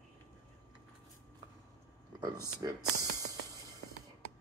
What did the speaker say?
Let's get.